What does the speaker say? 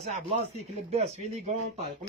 بلاستيك لباس في les grandes tailles.